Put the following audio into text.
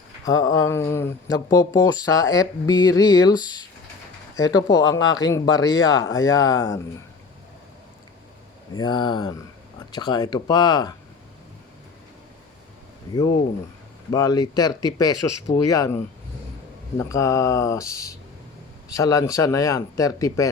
Ang nagpo-post sa FB Reels. Ito po ang aking barya. Ayan. Ayan. At saka ito pa. Yun. Bali 30 pesos po yan. Naka salansa na yan. 30 pesos.